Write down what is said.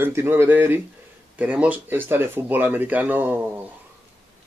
29 de Eri tenemos esta de fútbol americano.